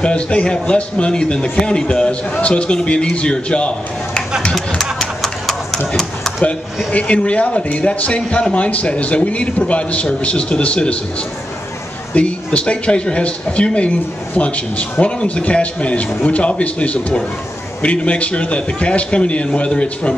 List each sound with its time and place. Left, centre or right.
0.0 s speech: left
5.2 s a sound: centre
6.9 s speech: left
12.1 s speech: left